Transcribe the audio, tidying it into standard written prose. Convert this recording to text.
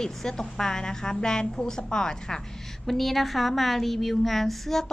ลิตเสื้อตกปลานะคะ แบรนด์พูสปอร์ตค่ะ วันนี้นะคะมารีวิวงานเสื้อต